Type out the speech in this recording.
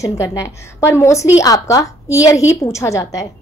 करना है, पर मोस्टली आपका ईयर ही पूछा जाता है।